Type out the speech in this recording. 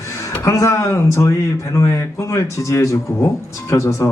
항상 저희 베노의 꿈을 지지해주고 지켜줘서.